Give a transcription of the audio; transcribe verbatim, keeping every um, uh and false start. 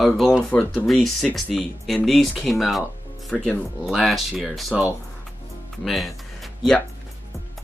Are going for three sixty, and these came out freaking last year. So, man, yep.